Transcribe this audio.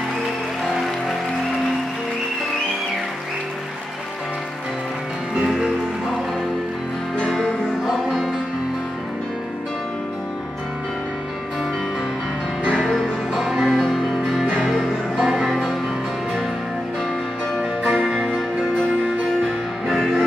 Better than home, better than home, better than home, better than home.